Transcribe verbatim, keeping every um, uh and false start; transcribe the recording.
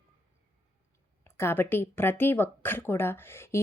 కాబట్టి ప్రతి ఒక్కరు కూడా ఈ.